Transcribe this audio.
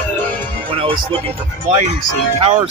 When I was looking for lights and power